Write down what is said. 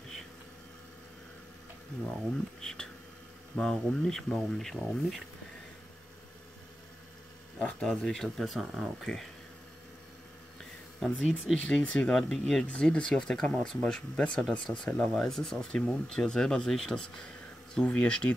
Warum nicht? Warum nicht? Warum nicht? Warum nicht? Ach, da sehe ich das besser. Ah, okay. Man sieht's, ich sehe es hier gerade, ihr seht es hier auf der Kamera zum Beispiel besser, dass das heller weiß ist. Auf dem Monitor selber sehe ich das so, wie er steht.